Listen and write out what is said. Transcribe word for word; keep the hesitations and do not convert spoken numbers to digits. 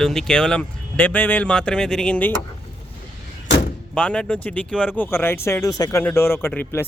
ఉంది. కేవలం డెబ్బై వేలు మాత్రమే తిరిగింది. బానట్ నుంచి డిక్కి వరకు ఒక right side second door ఒకటి రిప్లేస్.